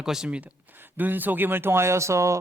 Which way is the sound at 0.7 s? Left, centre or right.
Right.